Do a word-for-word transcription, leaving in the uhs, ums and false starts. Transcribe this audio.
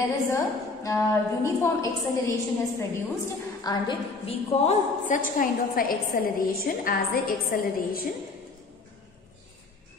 There is a uh, uniform acceleration is produced, and we call such kind of a acceleration as the acceleration.